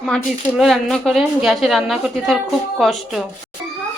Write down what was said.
মাটির চুলো রান্না করে, গ্যাসে রান্না করতে তার খুব কষ্ট।